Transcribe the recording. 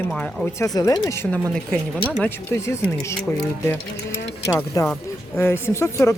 Немає. А оця зелена, що на манекені, вона начебто зі знижкою йде. Так, да. 740.